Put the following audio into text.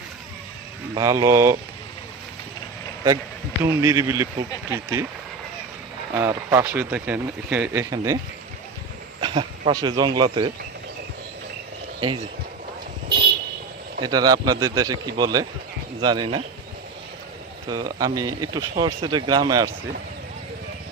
ভালো, একদম নিরিবিলি প্রকৃতি। আর পাশে দেখেন এখানে পাশে জংলাতে এই যে, এটার আপনাদের দেশে কি বলে জানি না। তো আমি একটু শহর ছেড়ে গ্রামে আসছি।